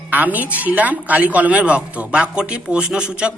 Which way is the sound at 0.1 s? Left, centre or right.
Right.